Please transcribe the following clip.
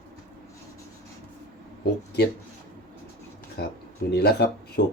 67 ครับ มื้อนี้ละครับ โชค